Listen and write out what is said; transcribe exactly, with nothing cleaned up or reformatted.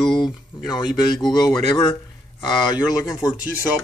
You know, eBay, Google, whatever. Uh, you're looking for T S O P.